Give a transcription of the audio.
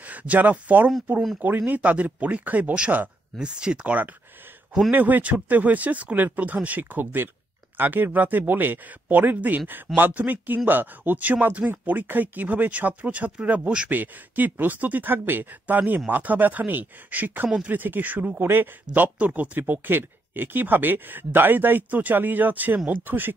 যারা ফর্ম পূরণ করেনি তাদের পরীক্ষায় বসা নিশ্চিত করার। হন্যে হয়ে ছুটতে হয়েছে স্কুলের প্রধান শিক্ষকদের। আগের রাতে বলে পরের দিন মাধ্যমিক কিংবা উচ্চ মাধ্যমিক পরীক্ষায় কিভাবে ছাত্রছাত্রীরা বসবে, কি প্রস্তুতি থাকবে তা নিয়ে মাথা ব্যথা নেই শিক্ষামন্ত্রী থেকে শুরু করে দপ্তর কর্তৃপক্ষের। একইভাবে দায় দায়িত্ব চালিয়ে যাচ্ছে মধ্যশিক্ষা।